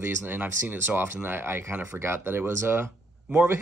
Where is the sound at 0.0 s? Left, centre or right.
Right.